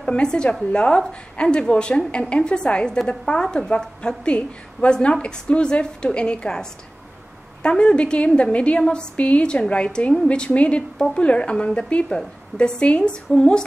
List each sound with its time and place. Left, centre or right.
0.0 s a woman's voice: centre